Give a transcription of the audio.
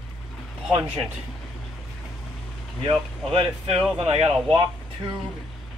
Pungent. Yep, I let it fill, then I gotta walk the tube.